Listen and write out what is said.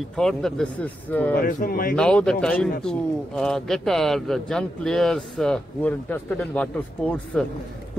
We thought that this is now the time to get our young players who are interested in water sports to